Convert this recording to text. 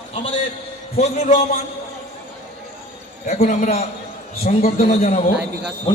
আমাদের ফজলুর রহমান। এখন আমরা সংবর্ধনা জানাবো।